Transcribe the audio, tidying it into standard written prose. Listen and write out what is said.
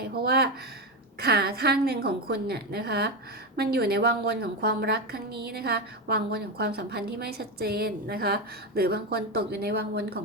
เพราะว่า ขาข้างหนึ่งของคุณเนี่ยนะคะ มันอยู่ในวังวนของความรักครั้งนี้นะคะ วังวนของความสัมพันธ์ที่ไม่ชัดเจนนะคะ หรือบางคนตกอยู่ในวังวนของ